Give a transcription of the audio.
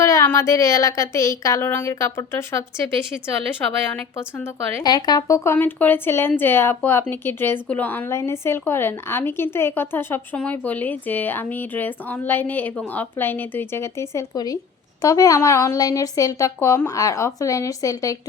আমাদের এই এলাকাতে এই কালো রঙের কাপড়টা সবচেয়ে বেশি চলে, সবাই অনেক পছন্দ করে। এক আপু কমেন্ট করেছিলেন যে আপু আপনি কি ড্রেসগুলো অনলাইনে সেল করেন? আমি কিন্তু এই কথা সব সময় বলি যে আমি ড্রেস অনলাইনে এবং অফলাইনে দুই জায়গাতেই সেল করি। তবে আমার অনলাইনের সেলটা কম আর অফলাইনের সেলটা একটু।